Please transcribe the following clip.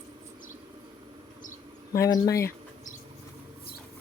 ไม้มันไหม้อะ